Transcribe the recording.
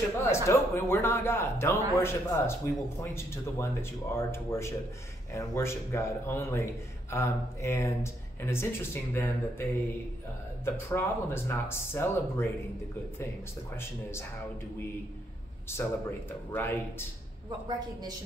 Us. Don't, we're not God. Don't worship us. We will point you to the one that you are to worship, and worship God only. And it's interesting then that the problem is not celebrating the good things. The question is, how do we celebrate the right recognition?